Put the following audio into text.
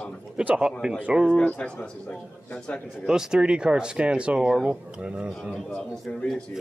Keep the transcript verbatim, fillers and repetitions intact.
It's a hot insert. Text message like ten seconds ago. Those three D cards scan so horrible. I know. Um, I'm just gonna read it to you.